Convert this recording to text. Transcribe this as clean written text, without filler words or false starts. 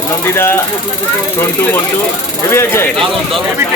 Nandita, Santu, Montu, heavy হয়েছে।